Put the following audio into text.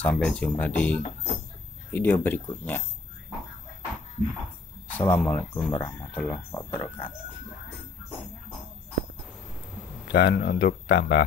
Sampai jumpa di video berikutnya. Assalamualaikum warahmatullahi wabarakatuh. Dan untuk tambah